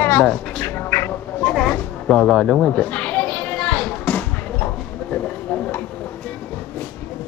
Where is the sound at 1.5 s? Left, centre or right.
Centre.